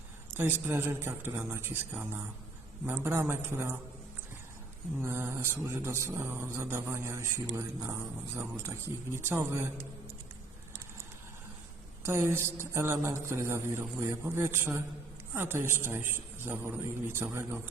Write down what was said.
To jest sprężynka, która naciska na membranę, która służy do zadawania siły na zawór taki iglicowy. To jest element, który zawirowuje powietrze, a to jest część zaworu iglicowego,